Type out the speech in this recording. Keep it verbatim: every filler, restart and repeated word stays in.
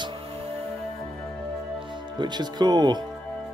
Which is cool.